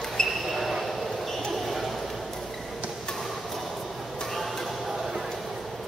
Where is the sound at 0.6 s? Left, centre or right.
Centre.